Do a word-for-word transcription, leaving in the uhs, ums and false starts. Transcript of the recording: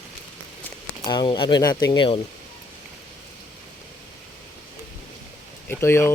Ang ano natin ngayon, ito yung